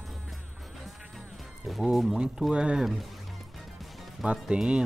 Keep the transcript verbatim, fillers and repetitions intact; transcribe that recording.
Eu vou muito é, batendo.